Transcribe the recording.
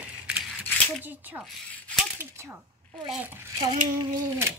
고지쳐, 꼬치쳐, 우레, 정미.